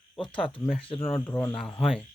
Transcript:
অর্থাৎ ম্যাচটা যেন ড্র না হয়।